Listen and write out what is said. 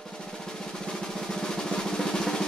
(no speech)